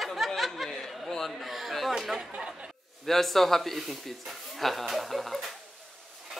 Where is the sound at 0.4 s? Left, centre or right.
Centre.